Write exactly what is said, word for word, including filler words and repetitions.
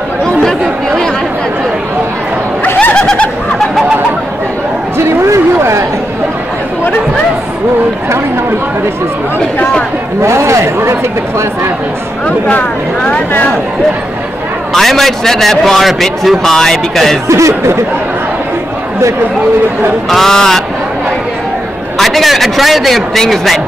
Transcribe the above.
Oh, necrophilia, I have that too. Jenny, where are you at? What is this? We're counting how many fetishes we have. Oh god. And we're gonna take, we're gonna take the class average. Oh god. I'm out. I might set that bar a bit too high because Necrophilia fetish. Uh, I think I, I'm trying to think of things that